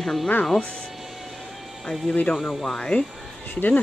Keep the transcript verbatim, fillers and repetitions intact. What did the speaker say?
Her mouth. I really don't know why. She didn't.